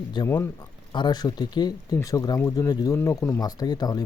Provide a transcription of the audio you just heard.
যেমন 250 থেকে 300 গ্রাম ওজনের যদি অন্য কোনো মাছ থাকে তাহলে।